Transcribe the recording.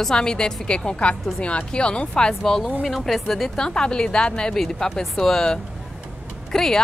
Eu já me identifiquei com o cactozinho aqui, ó. Não faz volume, não precisa de tanta habilidade, né, Bidi? Pra pessoa criar.